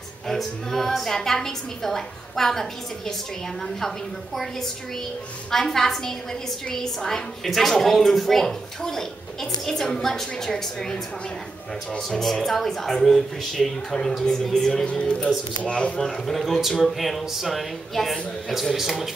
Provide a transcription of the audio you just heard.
That's I love nuts. that. That makes me feel like, wow, I'm a piece of history. I'm helping to record history. I'm fascinated with history, so I'm. It takes a whole new form. Totally. It's a much richer experience for me then. That's awesome. It's always awesome. I really appreciate you coming and doing the video interview with us. It was a lot of fun. I'm going to go to her panel signing again. It's going to be so much